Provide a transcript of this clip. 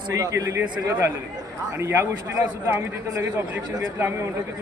सही केलेली आहे, सगळं झालेलं आहे. आणि या गोष्टीला सुद्धा आम्ही तिथं लगेच ऑब्जेक्शन घेतलं. आम्ही म्हणतो की.